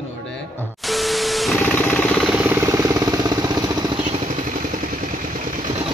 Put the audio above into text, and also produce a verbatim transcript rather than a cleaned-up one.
Road है।